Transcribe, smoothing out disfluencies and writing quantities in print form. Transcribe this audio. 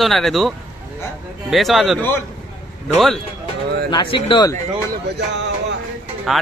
वाजवणार आहे तू? बेस वाजवतो. ढोल, नाशिक ढोल. हा.